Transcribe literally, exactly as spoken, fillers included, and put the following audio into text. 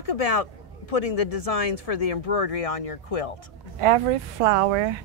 About putting the designs for the embroidery on your quilt. Every flower.